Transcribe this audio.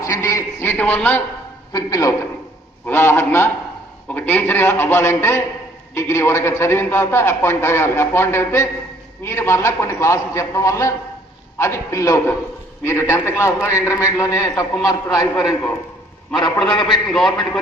Seat వలన fulfil అవుతుంది. ఉదాహరణ, ఒక టీచర్ అవ్వాలంటే డిగ్రీ వరకు చదివిన తర్వాత అపాయింట్ అవ్వాలి. అపాయింట్ అయితే మీరు మరలా కొన్ని క్లాసులు చెప్పడం వల్ల అది ఫిల్ అవుతుంది. మీరు 10th క్లాస్లో ఇంటర్మీడియట్లోనే తక్కువ మార్కులు ఆగిపోయారనుకో, మరి అప్పుడు దాకా పెట్టిన గవర్నమెంట్.